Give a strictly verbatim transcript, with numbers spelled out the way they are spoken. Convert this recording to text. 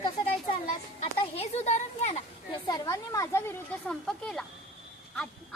कसं काय चालणार? आता हेच उदाहरण घ्या ना, हे सर्वांनी माझ्या विरुद्ध संप केला. आ-